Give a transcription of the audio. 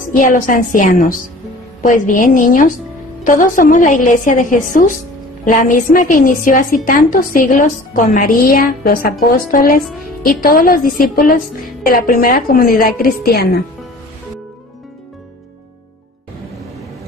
Y a los ancianos. Pues bien, niños, todos somos la Iglesia de Jesús, la misma que inició hace tantos siglos con María, los apóstoles y todos los discípulos de la primera comunidad cristiana.